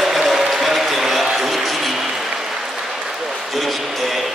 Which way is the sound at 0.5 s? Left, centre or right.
Centre.